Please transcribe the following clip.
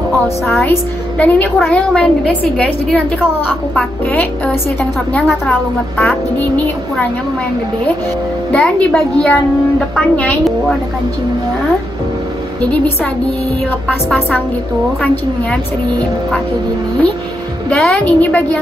All size. Dan ini ukurannya lumayan gede sih guys. Jadi nanti kalau aku pakai si tank topnya nggak terlalu ngetat. Jadi ini ukurannya lumayan gede. Dan di bagian depannya ini ada kancingnya. Jadi bisa dilepas pasang gitu kancingnya, bisa dibuka kayak gini. Dan ini bagian